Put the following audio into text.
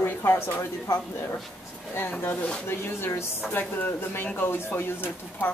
Three cars already parked there, and the users, like the main goal is for users to park.